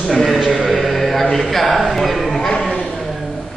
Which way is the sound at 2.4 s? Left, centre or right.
Centre.